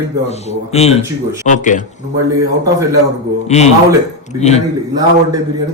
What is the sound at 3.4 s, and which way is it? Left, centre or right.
A man's voice, left.